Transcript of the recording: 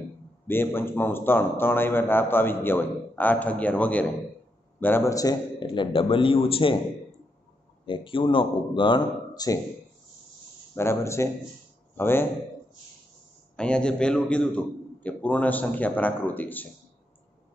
2 પંચમાંશ 3, 3 આવ્યા એટલે આ તો આવી જ ગયા હોય, 8, 11 વગેરે, બરાબર છે. એટલે ડબલ્યુ છે એ ક્યુનો ઉપગણ છે, બરાબર છે. હવે અહીંયા જે પહેલું કીધું હતું કે પૂર્ણ સંખ્યા પ્રાકૃતિક છે.